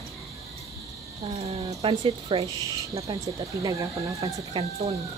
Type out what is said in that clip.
Pansit fresh na pansit at linagyan ko ng pansit canton.